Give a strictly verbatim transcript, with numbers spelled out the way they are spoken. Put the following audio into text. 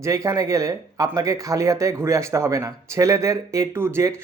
যেখানে গেলে আপনাকে খালি হাতে ঘুরে আসতে হবে না। ছেলেদের এ টু জেড।